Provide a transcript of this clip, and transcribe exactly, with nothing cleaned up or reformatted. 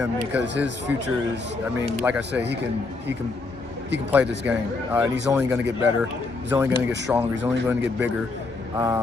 Because his future is, I mean, like I said, he can he can he can play this game, uh, and he's only gonna get better. He's only gonna get stronger. He's only gonna get bigger. Um,